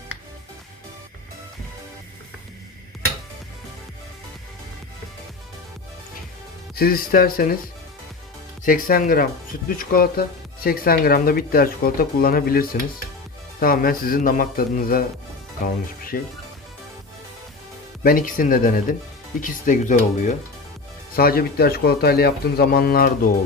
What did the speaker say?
Siz isterseniz 80 gram sütlü çikolata, 80 gram da bitter çikolata kullanabilirsiniz. Tamamen sizin damak tadınıza kalmış bir şey. Ben ikisini de denedim. İkisi de güzel oluyor. Sadece bitter çikolatayla yaptığım zamanlar da oldu.